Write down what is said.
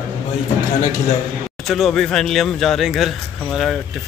भाई को खाना खिलाओ। चलो अभी फाइनली हम जा रहे हैं घर, हमारा टिफिन।